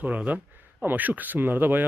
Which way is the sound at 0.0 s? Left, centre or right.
Right.